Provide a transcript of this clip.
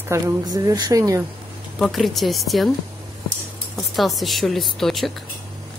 Скажем, к завершению покрытия стен. Остался еще листочек.